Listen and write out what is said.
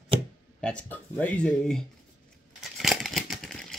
That's crazy.